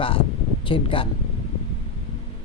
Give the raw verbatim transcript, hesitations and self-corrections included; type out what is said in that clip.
บาทเช่นกัน